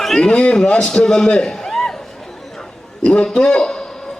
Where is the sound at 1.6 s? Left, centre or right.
Centre.